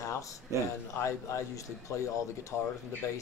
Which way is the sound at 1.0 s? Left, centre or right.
Left.